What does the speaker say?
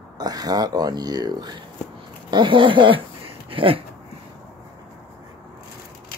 A hat on you.